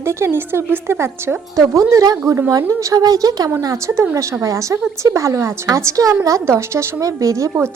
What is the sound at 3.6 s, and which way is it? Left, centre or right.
Speech, right.